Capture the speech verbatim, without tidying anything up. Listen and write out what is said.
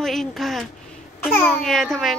เองค่ะจะงอแงทำไม